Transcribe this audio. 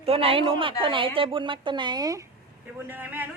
ตัวไหนหนูมักตัวไหนใจบุญมักตัวไหน ใจบุญยังไงแม่